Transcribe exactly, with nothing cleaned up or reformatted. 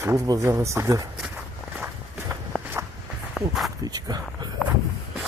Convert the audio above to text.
Служба зараз іде. Ух, птичка.